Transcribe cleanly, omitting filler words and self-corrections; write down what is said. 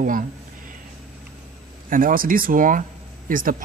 One. And also this one is the